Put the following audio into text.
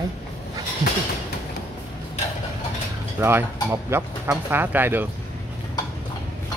Rồi, một góc khám phá trai đường.